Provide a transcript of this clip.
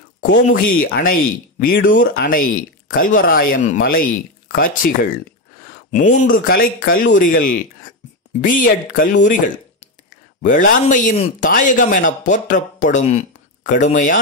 கோமுகி அணை, வீடூர் அணை, கல்வராயன் மலை காட்சிகள், 3 கலை கல்லூரிகள், BEd கல்லூரிகள், வேளாண்மையின் தாயகம் என போற்றப்படும் கடுமையான.